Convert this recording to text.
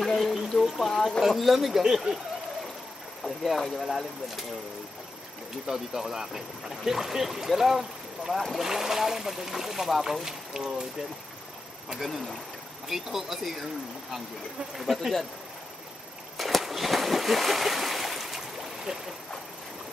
Lupa ako. Ang lamig ah. Yan kaya, medyo malalim din. Dito ako nakakita. Yan lang, yan lang malalim. Pag dito, mababaw. Oo, dyan. Pag ganun, no? Nakita ko kasi ang angulo. May bato dyan.